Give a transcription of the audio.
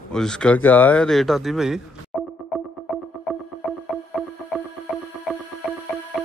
और इसका क्या है रेट आती भाई?